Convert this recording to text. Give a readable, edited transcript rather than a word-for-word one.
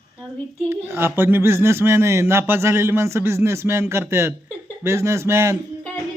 आपण मी बिझनेसमॅन आहे. नापास झालेली माणसं बिझनेसमॅन करतात, बिझनेसमॅन. काय?